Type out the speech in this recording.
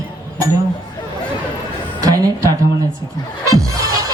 इकडे हो. काय नाही, टाटा म्हणायचं.